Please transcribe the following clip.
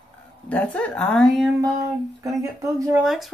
That's it. I am going to get bugs and relax.